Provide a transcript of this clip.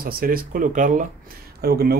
A hacer es colocarla. Algo que me